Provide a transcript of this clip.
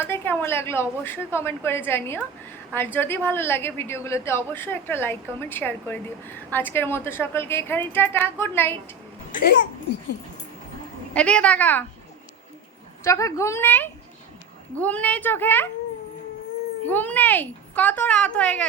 তোমাদের কেমন লাগলো অবশ্যই কমেন্ট করে জানিও, আর যদি ভালো লাগে ভিডিওগুলোতে অবশ্যই একটা like, comment, share করে দিও। আজকের মতো সকলকে এখানেই tata, good night. এদিকে তাকা, চোখে ঘুম নেই? ঘুম নেই চোখে? ঘুম নেই? কত রাত হয়ে গেছে।